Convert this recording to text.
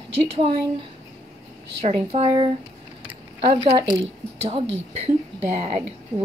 Jute twine, starting fire. I've got a doggy poop bag.